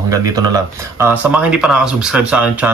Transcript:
Hanggang dito na lang. Sa mga hindi pa nakasubscribe sa aking channel,